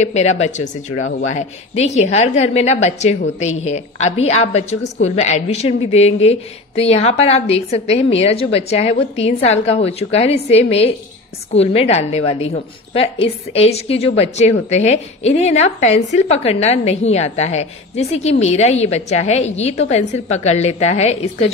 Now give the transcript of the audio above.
मेरा बच्चों से जुड़ा हुआ है। देखिए, हर घर में ना बच्चे होते ही हैं। अभी आप बच्चों को स्कूल में एडमिशन भी देंगे तो यहाँ पर आप देख सकते हैं मेरा जो बच्चा है वो 3 साल का हो चुका है, इसे मैं स्कूल में डालने वाली हूँ। पर इस एज के जो बच्चे होते हैं इन्हें ना पेंसिल पकड़ना नहीं आता है। जैसे कि मेरा ये बच्चा है, ये तो पेंसिल पकड़ लेता है, इसका।